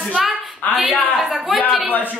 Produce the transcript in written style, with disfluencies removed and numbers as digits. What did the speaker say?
Деньги уже закончились.